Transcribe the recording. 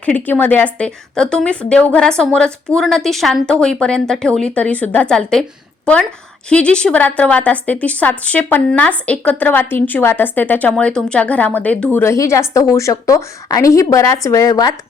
खिडकीमध्ये असते. तर तुम्ही देवघरासमोरच पूर्ण ती शांत होईपर्यंत ठेवली तरीसुद्धा चालते. पण ही जी शिवरात्र वात असते ती 750 एकत्र वातींची वात असते, त्याच्यामुळे तुमच्या घरामध्ये धूरही जास्त होऊ शकतो आणि ही बराच वेळ वात.